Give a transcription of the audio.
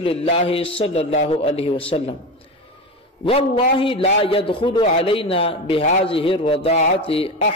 الله صلى الله عليه وسلم، والله لا يدخل علينا بهذه الرضاعة.